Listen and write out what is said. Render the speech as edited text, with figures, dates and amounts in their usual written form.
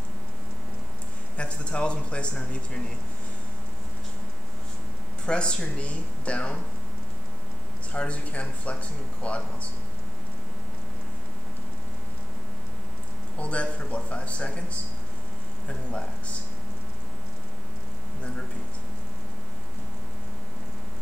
After the towel's been placed underneath your knee, press your knee down as hard as you can, flexing your quad muscle. Hold that for about 5 seconds and relax. And then repeat.